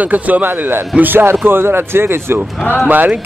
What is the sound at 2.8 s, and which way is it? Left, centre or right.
Speech, right.